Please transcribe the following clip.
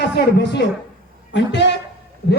చేస్తున్నాడు బస్సులో. అంటే.